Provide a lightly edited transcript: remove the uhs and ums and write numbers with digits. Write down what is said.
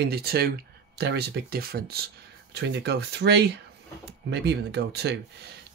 The two, there is a big difference between the Go 3, maybe even the Go 2.